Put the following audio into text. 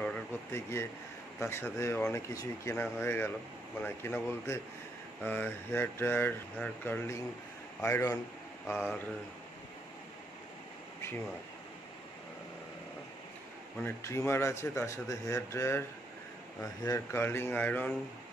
Order করতে গিয়ে তার সাথে অনেক কিছুই কেনা হয়ে গেল। মানে কেনা বলতে hair dryer, hair curling iron আর ট্রিমার, মানে ট্রিমার আছে, তার সাথে hair dryer, hair curling iron।